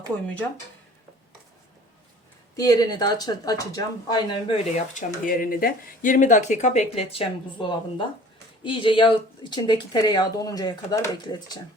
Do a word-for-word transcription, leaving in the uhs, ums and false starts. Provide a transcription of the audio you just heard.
Koymayacağım. Diğerini de aç- açacağım. Aynen böyle yapacağım diğerini de. yirmi dakika bekleteceğim buzdolabında. İyice yağ, içindeki tereyağı donuncaya kadar bekleteceğim.